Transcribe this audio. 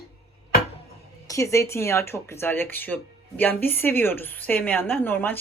Ki zeytinyağı çok güzel yakışıyor. Yani biz seviyoruz. Sevmeyenler normal.